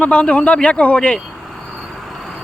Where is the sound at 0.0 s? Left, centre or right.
Left.